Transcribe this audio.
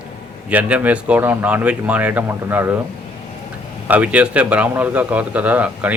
జంధ్యం వేసుకోవడం, non veg మానేయడం అంటున్నాడు. అవి చేస్తే బ్రాహ్మణులుగా కాదు కదా.